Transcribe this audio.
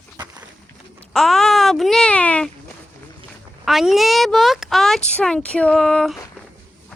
Aa, bu ne? Anne bak, ağaç sanki o.